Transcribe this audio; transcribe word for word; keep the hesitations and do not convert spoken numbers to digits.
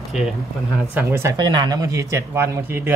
โอเคปัญหาสั่งบริษัทก็จะนานนะบางทีเจ็ดวันบางทีเดือน